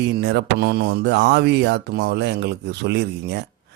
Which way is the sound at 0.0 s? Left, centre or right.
Right.